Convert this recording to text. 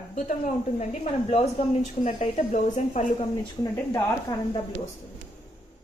అద్భుతంగా ఉంటుందండి. మనం బ్లౌజ్ గమనించుకున్నట్టయితే బ్లౌజ్ అండ్ పళ్ళు గమనించుకున్నట్టయితే డార్క్ ఆనంద బ్లూ వస్తుంది.